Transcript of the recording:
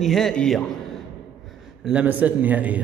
نهائية، اللمسات النهائية.